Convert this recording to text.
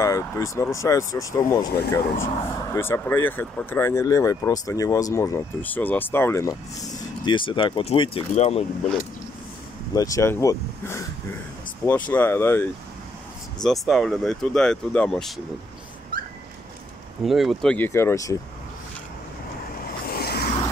То есть нарушают все, что можно, короче. То есть, а проехать по крайней левой просто невозможно. То есть все заставлено. Если так вот выйти, глянуть, блин, начать, вот, сплошная, да, ведь заставлена и туда, и туда машина. Ну и в итоге, короче,